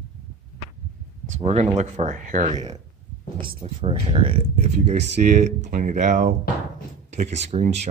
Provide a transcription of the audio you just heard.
So we're gonna look for a Harriet. Let's look for a Harriet. If you guys see it, point it out, take a screenshot.